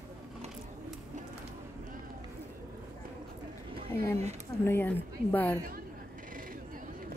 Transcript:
Ayan, ano yan? Bar.